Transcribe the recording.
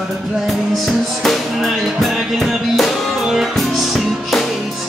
Other places. Now you're packing up your suitcase.